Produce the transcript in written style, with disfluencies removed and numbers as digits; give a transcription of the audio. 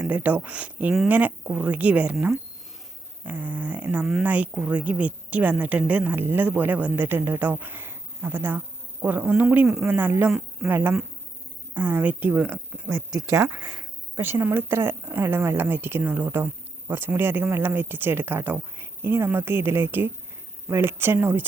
കേട്ടോ. ഇങ്ങനെ കുറുകി വരണം. നന്നായി കുറുകി വറ്റി വന്നിട്ടുണ്ട്, നല്ലതുപോലെ വെന്തിട്ടുണ്ട് കേട്ടോ. അപ്പോൾ ദാ ഒന്നും കൂടി നല്ല വെള്ളം വറ്റിക്കുക. പക്ഷേ നമ്മളിത്ര വെള്ളം വറ്റിക്കുന്നുള്ളൂ കേട്ടോ. കുറച്ചും കൂടി അധികം വെള്ളം വറ്റിച്ചെടുക്കാം കേട്ടോ. ഇനി നമുക്ക് ഇതിലേക്ക് വെളിച്ചെണ്ണ ഒഴിച്ച്.